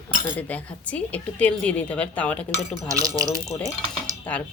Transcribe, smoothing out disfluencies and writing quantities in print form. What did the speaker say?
আপনাদের দেখাচ্ছি। একটু তেল দিয়ে নিতে হবে, তাওয়াটা কিন্তু একটু ভালো গরম করে। তারপর।